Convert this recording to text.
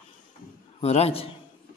Alright.